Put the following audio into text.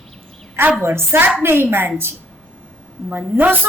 આ વરસાદ બેઈમાન છે, મનનો.